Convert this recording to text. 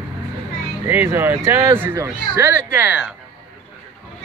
He's gonna tell us he's gonna shut it down.